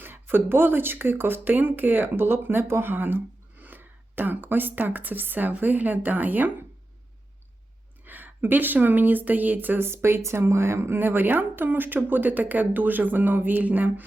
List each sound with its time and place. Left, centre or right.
0.0 s speech: right
8.0 s speech: right
9.8 s a woman's voice: right